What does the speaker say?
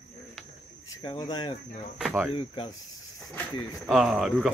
シカゴ大学のルーカスっていう人。ああ、ルーカ。